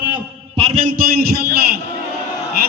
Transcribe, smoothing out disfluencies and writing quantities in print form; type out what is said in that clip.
পারবেন তো ইনশাল্লাহ?